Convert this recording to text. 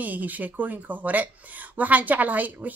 Yihiin sheekooyinka hore waxaan jeclahay.